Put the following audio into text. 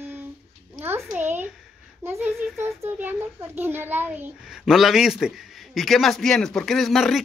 No sé. No sé si está estudiando porque no la vi. No la viste. ¿Y qué más tienes? Porque eres más rica.